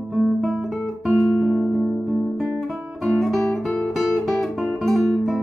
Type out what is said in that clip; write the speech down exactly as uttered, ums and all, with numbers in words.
(no speech)